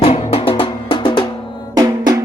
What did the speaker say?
(no speech)